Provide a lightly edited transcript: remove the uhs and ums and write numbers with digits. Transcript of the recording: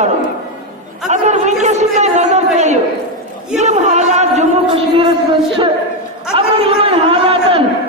اگر وٕنکیٚس تُہۍ نظر ترٲیِو، یِم حالات جموں کشمیرس منٛز چھِ، اگر یِمن حالاتن۔